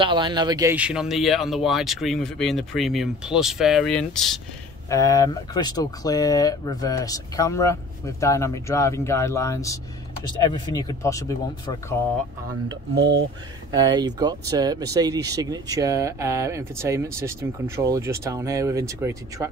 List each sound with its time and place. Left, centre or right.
0.0 s speech: centre
4.8 s speech: centre
13.7 s speech: centre